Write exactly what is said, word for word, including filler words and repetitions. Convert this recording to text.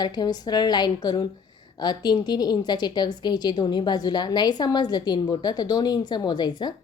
ठेवून सरळ लाईन करून तीन तीन इंचाचे टक्स घ्यायचे दोन्ही बाजूला. नाही समजलं तीन बोटं तर दोन इंच मोजायचं.